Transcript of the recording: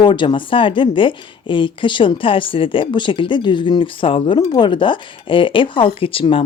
Borcama serdim ve kaşığın tersiyle de bu şekilde düzgünlük sağlıyorum. Bu arada ev halkı için ben